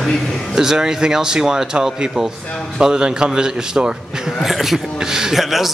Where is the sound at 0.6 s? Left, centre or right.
Centre.